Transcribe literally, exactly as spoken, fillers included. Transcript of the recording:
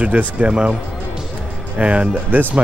Disc demo, and this might